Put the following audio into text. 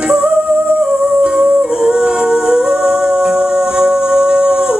Ooh.